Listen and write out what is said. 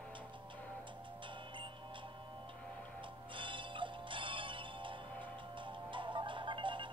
(no speech)